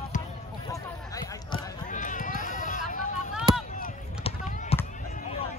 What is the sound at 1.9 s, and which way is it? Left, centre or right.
Clip-clop, left.